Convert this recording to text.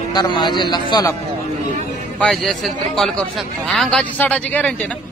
करमाळा, जिल्हा सोलापूर. पाहिजे असेल तर कॉल करू शकता. अंगाची साडाची गॅरंटी ना?